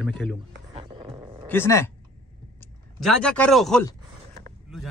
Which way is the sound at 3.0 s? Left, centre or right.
Centre.